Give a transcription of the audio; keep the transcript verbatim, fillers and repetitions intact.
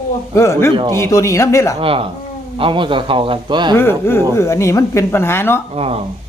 เออลืมตีตัวนี้นำเด้ล่ะ เออเอามันก็เข้ากันตัว เออเออเอออันนี้มันเป็นปัญหาเนาะ เออ